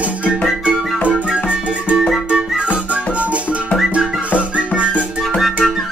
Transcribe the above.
(no speech)